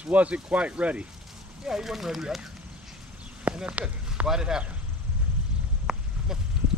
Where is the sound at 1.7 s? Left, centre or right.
Centre.